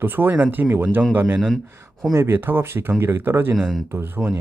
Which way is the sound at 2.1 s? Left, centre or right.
Right.